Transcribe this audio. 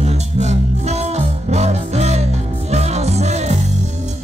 Plantó, ¿por qué? Yo no sé.